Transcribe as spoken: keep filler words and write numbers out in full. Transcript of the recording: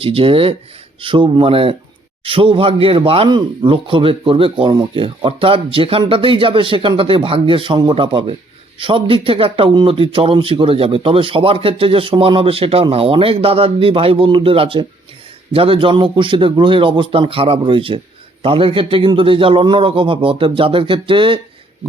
যে সৌ মানে সৌভাগ্যের বান লক্ষ্যভেদ করবে কর্মকে, অর্থাৎ যেখানটাতেই যাবে সেখানটাতেই ভাগ্যের সঙ্গটা পাবে, সব দিক থেকে একটা উন্নতির চরম শিখরে যাবে। তবে সবার ক্ষেত্রে যে সমান হবে সেটাও না, অনেক দাদা দিদি ভাই বন্ধুদের আছে যাদের জন্মকুষ্ঠিতে গ্রহের অবস্থান খারাপ রয়েছে, তাদের ক্ষেত্রে কিন্তু রেজাল্ট অন্যরকম হবে। অতএব যাদের ক্ষেত্রে